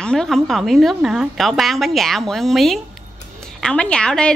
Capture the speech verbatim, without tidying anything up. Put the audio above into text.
Nước không còn miếng nước nữa. Cậu ba ăn bánh gạo, muội ăn miếng. Ăn bánh gạo đi.